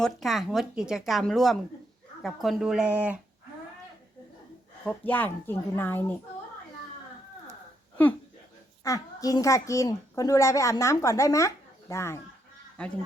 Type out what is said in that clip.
ดค่ะ งดกิจกรรมร่วมกับคนดูแล คบยากจริงคุณนายนี่ อ่ะ กินค่ะกิน คนดูแลไปอาบน้ำก่อนได้ไหมได้ เอาจ